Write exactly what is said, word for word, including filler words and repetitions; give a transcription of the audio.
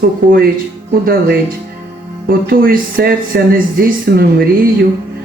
Заспокоїть, удалить оту із серця нездійснену мрію.